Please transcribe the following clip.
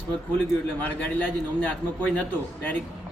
ખુલી ગયું એટલે મારે ગાડી લાગી ને અમને હાથમાં કોઈ નહોતું, ડાયરેક્ટ.